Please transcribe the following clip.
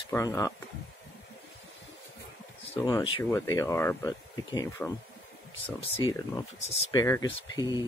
Sprung up. Still not sure what they are, but they came from some seed. I don't know if it's asparagus pea